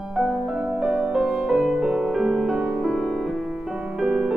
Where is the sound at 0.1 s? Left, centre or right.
Centre.